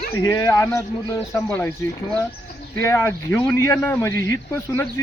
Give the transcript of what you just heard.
हे अनाथ मुलं सांभाळायचे किंवा ते घेऊन येणं म्हणजे इथपासूनच.